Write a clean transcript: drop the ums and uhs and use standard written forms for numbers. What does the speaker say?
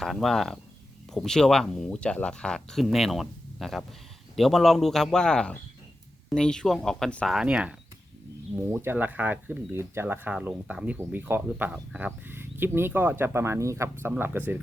ฐานว่า ผมเชื่อว่าหมูจะราคาขึ้นแน่นอนนะครับ เดี๋ยวมาลองดูครับว่า ในช่วงออกพรรษาเนี่ย หมูจะราคาขึ้นหรือจะราคาลงตามที่ผมวิเคราะห์หรือเปล่านะครับ คลิปนี้ก็จะประมาณนี้ครับสำหรับเกษตร